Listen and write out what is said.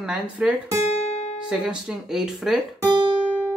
9th fret, second string 8th fret.